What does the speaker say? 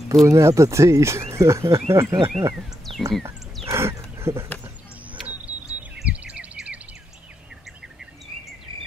Bon appetit.